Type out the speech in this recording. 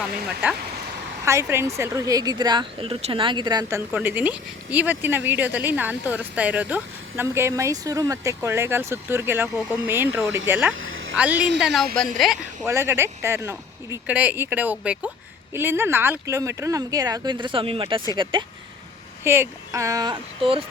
ಸ್ವಾಮಿ ಮಠ. Hi friends, ಎಲ್ಲರೂ ಹೇಗಿದ್ದೀರಾ? ಎಲ್ಲರೂ ಚೆನ್ನಾಗಿದ್ದೀರಾ ಅಂತ ಅಂದ್ಕೊಂಡಿದ್ದೀನಿ. ಇವತ್ತಿನ ವಿಡಿಯೋದಲ್ಲಿ ನಾನು ತೋರಿಸ್ತಾ ಇರೋದು ನಮಗೆ ಮೈಸೂರು ಮತ್ತು ಕೊಳ್ಳೇಗಾಲ ಸುತ್ತೂರಿಗೆಲ್ಲ ಹೋಗೋ ಮೇನ್ ರೋಡ್ ಇದೆಯಲ್ಲ, ಅಲ್ಲಿಂದ ನಾವು ಬಂದರೆ ಒಳಗಡೆ ಟರ್ನು ಈ ಕಡೆ ಹೋಗಬೇಕು. ಇಲ್ಲಿಂದ 4 ಕಿಲೋಮೀಟ್ರ್ ನಮಗೆ ರಾಘವೇಂದ್ರ ಸ್ವಾಮಿ ಮಠ ಸಿಗುತ್ತೆ. ಹೇಗೆ ತೋರಿಸ್ತಾ.